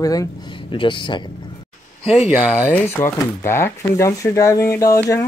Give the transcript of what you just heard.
Everything in just a second. Hey guys, welcome back from dumpster diving at Dollar General.